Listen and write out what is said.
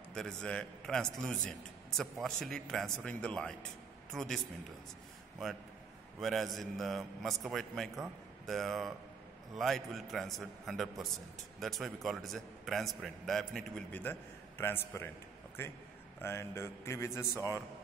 There is a translucent. It's a partially transferring the light through these minerals. But whereas in the muscovite mica, the light will transfer 100%. That's why we call it as a transparent. Diaphaneity will be the transparent. Okay, and cleavages are